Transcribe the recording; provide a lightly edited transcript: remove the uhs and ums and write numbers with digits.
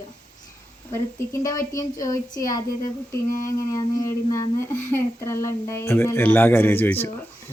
അപ്പൊ ഋത്തിക്കിന്റെ പറ്റിയും ചോദിച്ച്, ആദ്യത്തെ കുട്ടീനെ എങ്ങനെയാന്ന് ഏടിന്നാന്ന് എത്ര എല്ലാം ഉണ്ടായി, എല്ലാ കാര്യവും ചോദിച്ചു.